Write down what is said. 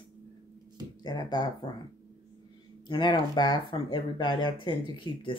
that I buy from. And I don't buy from everybody. I tend to keep the